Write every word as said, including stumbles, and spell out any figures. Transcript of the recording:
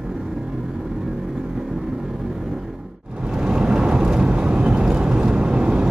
(no speech)